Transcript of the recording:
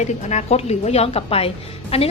ถึงอนาคตหรือว่าย้อนกลับไป อันนี้